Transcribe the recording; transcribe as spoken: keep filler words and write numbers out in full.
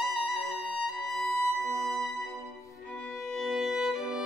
(no speech)